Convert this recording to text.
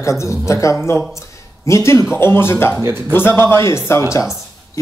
Taka no, nie tylko, o może tak, Nie tylko. Bo zabawa jest cały czas.